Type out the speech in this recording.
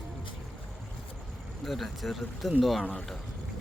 ഇതന്നെ ചെറുതെന്തോ ആണ് കേട്ടോ.